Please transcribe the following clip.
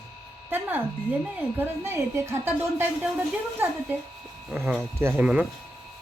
त्यांना हे नाही गरज नाही, ते खाता दोन टाइम तेवढं जिरून जातं ते. हां, ते आहे म्हणा.